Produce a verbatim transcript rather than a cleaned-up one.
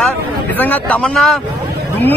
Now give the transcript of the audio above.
నిజంగా తమన్నా.